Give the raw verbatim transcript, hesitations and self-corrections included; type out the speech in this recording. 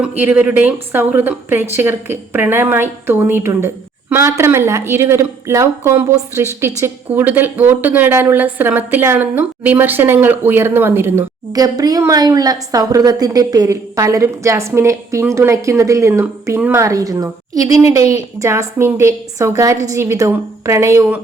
ഇരുവരുടെയും സൗഹൃദം പ്രേക്ഷകർക്ക് പ്രണയമായി തോന്നിയിട്ടുണ്ട്. മാത്രമല്ല, ഇരുവരും ലവ് കോംബോ സൃഷ്ടിച്ച് കൂടുതൽ വോട്ട് നേടാനുള്ള ശ്രമത്തിലാണെന്നും വിമർശനങ്ങൾ ഉയർന്നു വന്നിരുന്നു. ഗബ്രിയുമായുള്ള സൗഹൃദത്തിന്റെ പേരിൽ പലരും ജാസ്മിനെ പിന്തുണയ്ക്കുന്നതിൽ നിന്നും പിന്മാറിയിരുന്നു. ഇതിനിടയിൽ ജാസ്മിന്റെ സ്വകാര്യ ജീവിതവും പ്രണയവും.